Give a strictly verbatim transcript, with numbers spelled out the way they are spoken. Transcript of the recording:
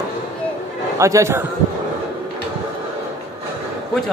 अच्छा अच्छा। कुछ।